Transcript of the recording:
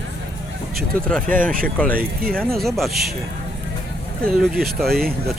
Czy tu trafiają się kolejki? A no zobaczcie. Tyle ludzi stoi do